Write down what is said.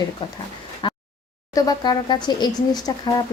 কথা। বা কারো কাছে এই জিনিসটা খারাপ।